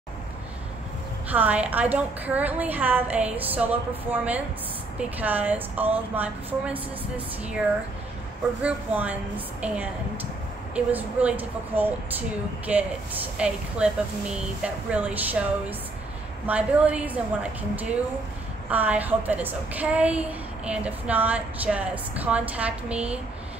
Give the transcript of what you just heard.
Hi, I don't currently have a solo performance because all of my performances this year were group ones, and it was really difficult to get a clip of me that really shows my abilities and what I can do. I hope that is okay, and if not, just contact me.